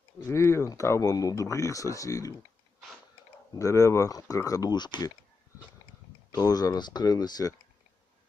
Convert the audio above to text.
І там вон у других сусідів дерева кракадушки теж розкрилися.